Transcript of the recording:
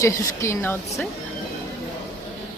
Ciężkiej nocy.